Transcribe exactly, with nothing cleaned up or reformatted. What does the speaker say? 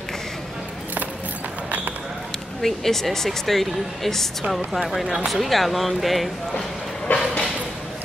I think it's at six thirty. It's twelve o'clock right now, so we got a long day.